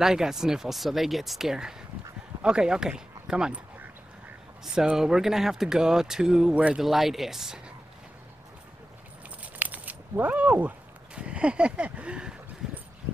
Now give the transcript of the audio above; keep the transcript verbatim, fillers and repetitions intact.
I got sniffles, so they get scared. Okay, okay, come on. So we're gonna have to go to where the light is. Whoa!